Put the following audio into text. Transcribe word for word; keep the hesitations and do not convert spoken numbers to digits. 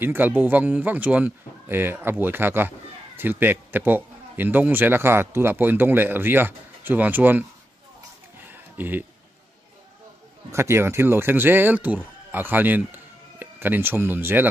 In kal bo wang wang chuan e a buai thlaka thil pek te pawh in dawng zela kha tunah pawh in dawng leh ria chuwang chuan ih khatiang thil lo thleng zel tur ah khanin kan in chhawm nun zel.